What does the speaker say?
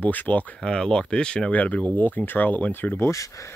Bush block like this. You know, we had a bit of a walking trail that went through the bush.